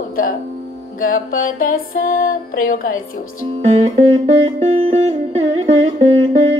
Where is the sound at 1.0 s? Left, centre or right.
Left.